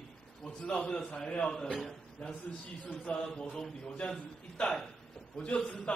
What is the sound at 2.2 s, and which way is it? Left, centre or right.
Speech, left.